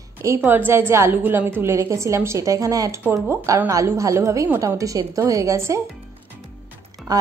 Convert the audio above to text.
এই পর্যায়ে যে আলুগুলো আমি তুলে রেখেছিলাম সেটা এখানে অ্যাড করব, কারণ আলু ভালোভাবেই মোটামুটি সেদ্ধ হয়ে গেছে। আর